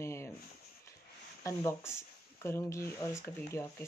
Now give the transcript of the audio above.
मैं अनबॉक्स करूँगी और उसका वीडियो आपके।